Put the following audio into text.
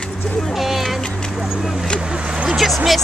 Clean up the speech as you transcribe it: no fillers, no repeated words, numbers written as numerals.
And we just missed.